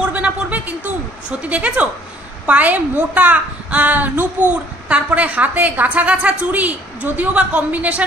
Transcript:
পরবে না পরবে, কিন্তু সত্যি দেখেছো পায়ে মোটা নুপুর, তারপরে হাতে গাছা গাছা চুড়ি, যদিও বা কম্বিনেশন।